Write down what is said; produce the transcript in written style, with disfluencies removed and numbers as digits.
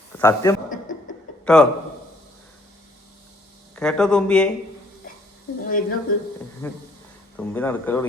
സത്യം കേട്ടോ, കേട്ടോ തുമ്പിയെ. തുമ്പി നടക്കലോടി.